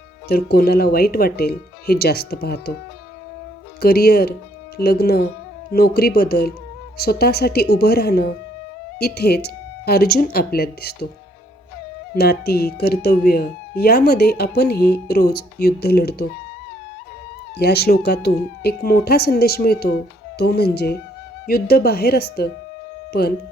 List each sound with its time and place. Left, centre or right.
0.3 s speech: left
3.8 s speech: left
12.1 s speech: left
17.6 s speech: left